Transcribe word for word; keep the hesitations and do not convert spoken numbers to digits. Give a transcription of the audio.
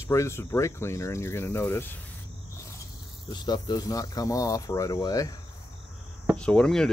Spray this with brake cleaner and you're gonna notice this stuff does not come off right away. So what I'm gonna